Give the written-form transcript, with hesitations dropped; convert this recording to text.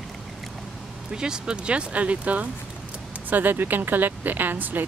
We just put just a little so that we can collect the ants later.